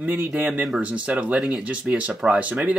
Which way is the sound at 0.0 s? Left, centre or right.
Right.